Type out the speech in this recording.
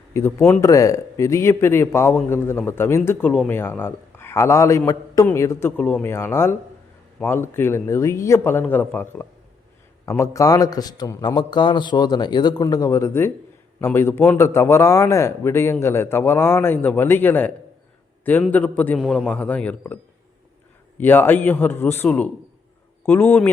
இது போன்ற பெரிய பெரிய பாவங்களிலிருந்து நம்ம தவிர்த்து கொள்வோமே ஆனால், ஹலாலை மட்டும் எடுத்துக்கொள்வோமே ஆனால் வாழ்க்கையில் நிறைய பலன்களை பார்க்கலாம். நமக்கான கஷ்டம், நமக்கான சோதனை எதை கொண்டுங்க வருது? நம்ம இது போன்ற தவறான விடயங்களை, தவறான இந்த வழிகளை தேர்ந்தெடுப்பதின் மூலமாக தான் ஏற்படுது. யா ஐயுஹர் ருசுலு குலூ.